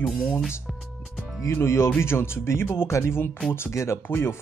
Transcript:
You want, your region to be. You people can even pull together, pull your